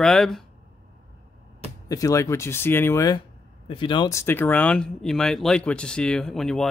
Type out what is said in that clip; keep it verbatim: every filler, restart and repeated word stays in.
Subscribe if you like what you see anyway. If you don't, stick around. You might like what you see when you watch.